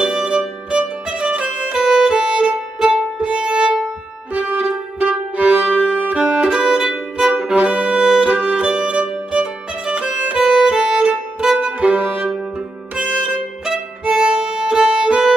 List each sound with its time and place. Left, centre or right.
0.0 s music: centre
0.7 s music: right
1.9 s violin: centre
2.8 s music: centre
4.3 s music: right
6.1 s music: right
7.2 s music: right
7.9 s music: centre
8.3 s music: right
10.3 s music: centre
11.0 s violin: right
11.8 s music: right; by 14.6 s centre
14.7 s violin: centre